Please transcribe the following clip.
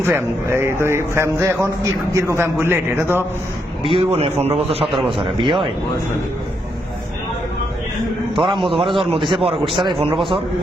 ফ্যাম, এই তো এই ফ্যাম যে এখন কিরকম ফ্যাম করলে এটা তো বিয়ে হইব না 15 বছর 17 বছরে বিয়ে হয়। তোমার আম্মু তোমার জন্ম দিছে, বড় করছে না 15 বছর।